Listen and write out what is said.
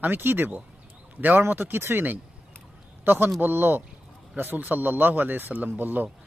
আমি কি দেব, দেওয়ার মতো কিছুই নেই। তখন বলল, রাসূল সাল্লাল্লাহু আলাইহি সাল্লাম বলল,